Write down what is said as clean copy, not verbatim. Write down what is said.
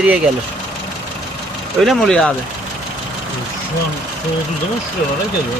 Gelir. Öyle mi oluyor abi? Şu an soğuduğu zaman şuralara geliyor.